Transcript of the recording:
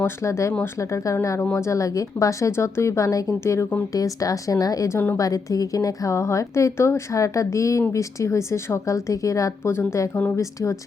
মশলা দেয়, মশলাটার কারণে আরো মজা লাগে। বাসায় যতই বানাই কিন্তু এরকম টেস্ট আসে না, এজন্য বাইরে থেকে কিনে খাওয়া হয়। তো এই তো সারাটা দিন বৃষ্টি হয়েছে, সকাল থেকে রাত পর্যন্ত এখনো বৃষ্টি হচ্ছে।